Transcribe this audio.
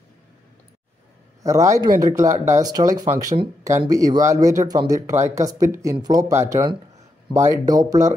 Right ventricular diastolic function can be evaluated from the tricuspid inflow pattern by Doppler